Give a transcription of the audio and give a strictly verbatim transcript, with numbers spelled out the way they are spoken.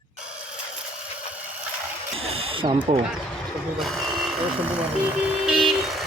Sampo.